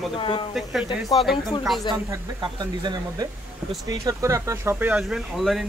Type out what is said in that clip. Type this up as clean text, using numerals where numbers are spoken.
মধ্যে প্রত্যেকটা ড্রেস একদম কাপ্তান থাকবে, কাপ্তান ডিজাইনের মধ্যে। তো স্ক্রিনশট করে আপনারা শপে আসবেন, অনলাইনে।